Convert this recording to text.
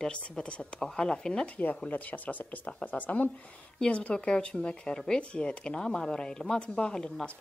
እንዲደርስ በተሰጠው ኃላፊነት የ2016 አፈጻጸሙን የሕዝብ ተወካዮች ምክር ቤት የጤና፣ ማህበራዊ ልማት፣ ባህልና